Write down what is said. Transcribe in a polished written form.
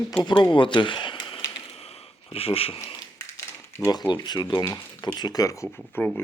Попробувати. Хорошо, що два хлопці вдома. По цукерку попробую.